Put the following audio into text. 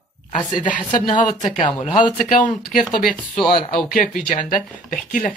هسه إذا حسبنا هذا التكامل، هذا التكامل كيف طبيعة السؤال أو كيف بيجي عندك؟ بحكي لك.